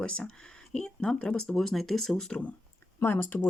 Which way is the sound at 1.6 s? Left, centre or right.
Centre.